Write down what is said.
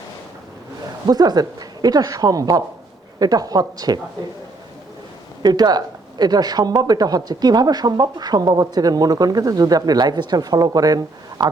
বুঝতে পারছেন? এটা সম্ভব, এটা হচ্ছে, এটা সম্ভব, এটা হচ্ছে। কিভাবে সম্ভব? সম্ভব হচ্ছে কেন? মনে করেন কিন্তু যদি আপনি লাইফস্টাইল ফলো করেন।